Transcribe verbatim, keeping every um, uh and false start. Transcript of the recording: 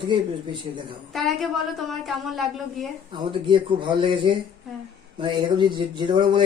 থেকে বেশি দেখাবো। তার আগে বলো তোমার কেমন লাগলো গিয়ে? আমার তো গিয়ে খুব ভালো লেগেছে। হ্যাঁ, মানে এরকম যে যেতে পারবো বলে।